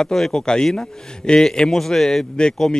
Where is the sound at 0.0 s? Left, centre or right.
Centre.